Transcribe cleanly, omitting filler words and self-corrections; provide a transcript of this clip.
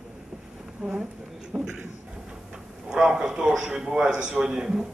В рамках того, що відбувається сьогодні.